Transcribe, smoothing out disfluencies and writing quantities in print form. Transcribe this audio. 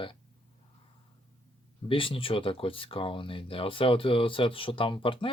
Більш нічого такого цікавого не йде. Оце, що там партнер.